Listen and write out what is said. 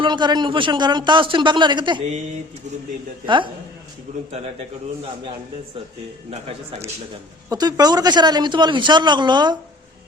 करा आणि उपोषण करा आणि तास तुम्ही बघणार आहे का ते? नाही, तिकडून दिलं ते. हा? तिकडून तलाट्याकडून आम्ही आणलं सर, ते नकाशा सांगितलं त्यांना. मग तुम्ही पळूवर कशा राहिले? मी तुम्हाला विचारू लागलो.